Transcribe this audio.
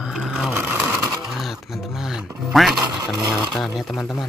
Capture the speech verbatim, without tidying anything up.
Wow, ya teman-teman, kita akan menyalakan ya teman-teman.